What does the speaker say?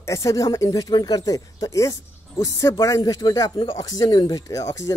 ऐसे भी हम इन्वेस्टमेंट करते तो ये उससे बड़ा इन्वेस्टमेंट है अपने को ऑक्सीजन।